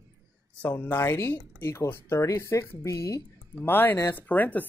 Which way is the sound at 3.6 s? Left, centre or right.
Left.